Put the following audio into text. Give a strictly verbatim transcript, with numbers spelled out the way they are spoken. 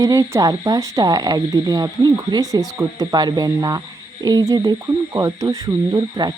মন্দিরের চারপাশটা একদিনে আপনি ঘুরে শেষ করতে পারবেন না। এই যে দেখুন কত সুন্দর।